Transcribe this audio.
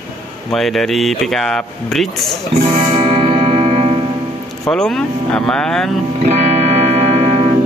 Mulai dari pickup bridge, volume aman.